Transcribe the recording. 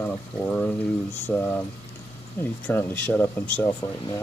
Goniopora, who's he's currently shut up himself right now.